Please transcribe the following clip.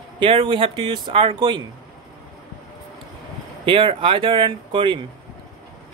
Here we have to use are going. Here either and Karim.